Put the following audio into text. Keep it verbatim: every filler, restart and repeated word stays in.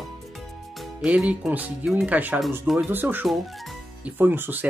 Ele conseguiu encaixar os dois no seu show e foi um sucesso.